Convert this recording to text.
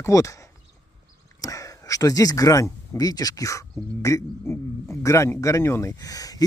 Так вот, что здесь грань, видите, шкив, грань граненый. И